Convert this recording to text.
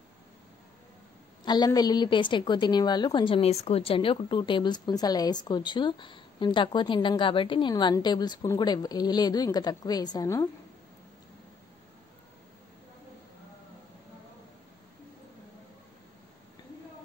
అల్లం వెల్లుల్లి పేస్ట్ ఎక్కువ తినేవాళ్ళు కొంచెం వేసుకోవచ్చు అండి, ఒక 2 టేబుల్ స్పూన్స్ అలా వేసుకోవచ్చు. మేము తక్కువ తింటాం కాబట్టి నేను 1 టేబుల్ స్పూన్ కూడా వేయలేదు, ఇంకా తక్కువ వేసాను.